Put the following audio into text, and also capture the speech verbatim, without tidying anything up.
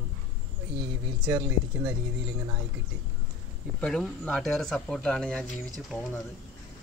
ഈ വീൽ ചെയറിൽ ഇരിക്കുന്ന രീതിയിൽ ഇങ്ങനെ ആയി കിട്ടി. ഇപ്പോഴും നാട്ടുകാരുടെ സപ്പോർട്ടാണ് ഞാൻ ജീവിച്ച് പോകുന്നത്.